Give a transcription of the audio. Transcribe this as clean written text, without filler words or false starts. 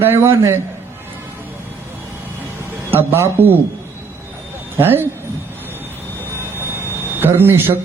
આવ્યા ને આ બાપુ હે ઘરની શક્તિ.